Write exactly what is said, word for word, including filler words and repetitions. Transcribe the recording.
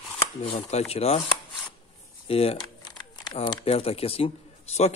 Levantar e tirar. É, aperta aqui assim. Só que